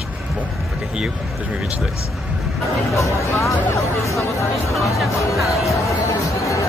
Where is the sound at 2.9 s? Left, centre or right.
Left.